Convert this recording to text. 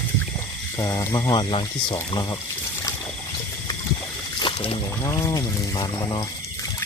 ก็มาหอดหลังที่สองแล้วครับ เป็นไงเนาะมันมันบ่เนาะ